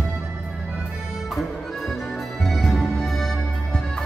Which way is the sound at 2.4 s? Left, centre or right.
Centre.